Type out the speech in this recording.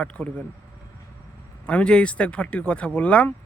পাঠ করবেন। আমি যে ইস্তেগফারটির কথা বললাম,